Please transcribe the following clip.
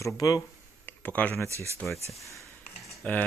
Зробив, покажу на цій стойці.